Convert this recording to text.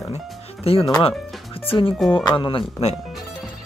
よね。っていうのは、普通にこう、何ね。